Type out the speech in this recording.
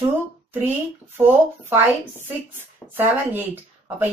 2 3 4 5 6 7 8. அப்ப